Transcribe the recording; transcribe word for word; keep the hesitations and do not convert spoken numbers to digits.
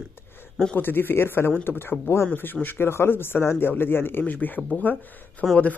ممكن تضيفي قرفه لو انتوا بتحبوها، مفيش مشكلة خالص، بس أنا عندي أولاد يعني إيه مش بيحبوها فما بضيفها.